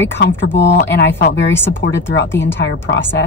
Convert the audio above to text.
Comfortable, and I felt very supported throughout the entire process.